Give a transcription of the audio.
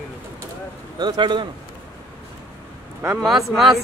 दादा साइड हो जाना। Ma'am mask mask.